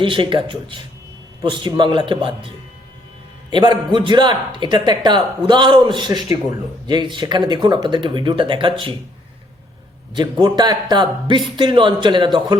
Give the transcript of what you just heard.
সেই কাজ চলছে পশ্চিমবাংলাকে বাদ দিয়ে। এবার গুজরাট এটাতে একটা উদাহরণ সৃষ্টি করলো, যে সেখানে দেখুন, আপনাদেরকে ভিডিওটা দেখাচ্ছি, যে গোটা একটা বিস্তীর্ণ অঞ্চল এরা দখল।